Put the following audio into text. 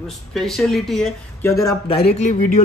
Speciality है कि अगर आप डायरेक्टली वीडियो।